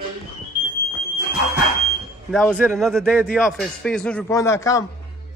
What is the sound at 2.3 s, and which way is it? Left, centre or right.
A man's voice, centre.